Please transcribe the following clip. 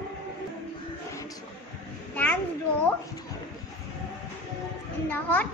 Plants grow in the hot.